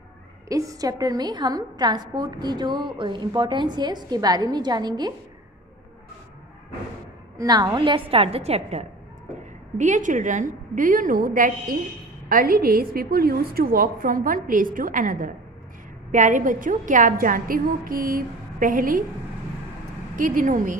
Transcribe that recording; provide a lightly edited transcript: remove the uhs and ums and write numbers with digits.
इस चैप्टर में हम ट्रांसपोर्ट की जो इम्पोर्टेंस है उसके बारे में जानेंगे। Now let's start the chapter. Dear children, do you know that in early days people used to walk from one place to another? प्यारे बच्चों, क्या आप जानते हो कि पहले के दिनों में